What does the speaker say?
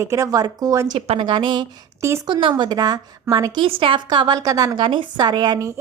దగ్గర వర్కు అని చెప్పనగానే తీసుకుందాం వదిన, మనకి స్టాఫ్ కావాలి కదా అనగానే సరే అని.